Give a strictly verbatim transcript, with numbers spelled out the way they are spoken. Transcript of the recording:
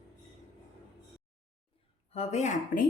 હવે આપણે.